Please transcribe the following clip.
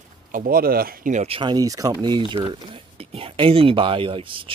A lot of, you know, Chinese companies or anything you buy, like